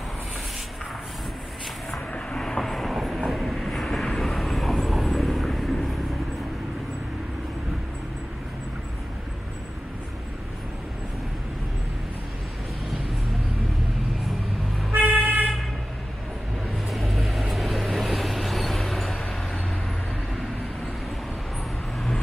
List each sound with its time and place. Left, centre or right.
2.3 s vehicle: centre
2.9 s train: centre
3.3 s vehicle: centre
14.9 s toot: right
16.9 s vehicle: centre